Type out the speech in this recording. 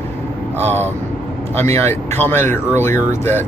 I mean, I commented earlier that